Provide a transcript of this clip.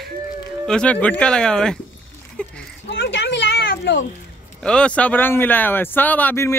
उसमें गुटखा लगा हुआ है। कौन क्या मिलाया आप लोग? ओ सब रंग मिलाया हुआ है, सब आबिर।